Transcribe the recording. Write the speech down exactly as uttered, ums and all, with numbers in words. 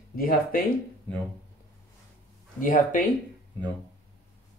Do you have pain? No. Do you have pain? No.